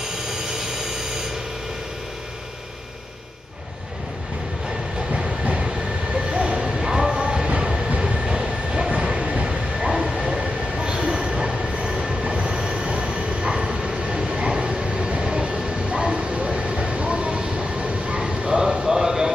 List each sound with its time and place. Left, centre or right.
6.3 s a sound: right
8.2 s vehicle: right
8.9 s vehicle: right
9.2 s train: right
17.4 s vehicle: right
18.5 s a sound: centre